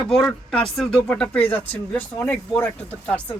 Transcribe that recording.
বড় টার্সেল দোপাট্টা পেয়ে যাচ্ছেন ভিউয়ার্স, অনেক বড় একটা টার্সেল।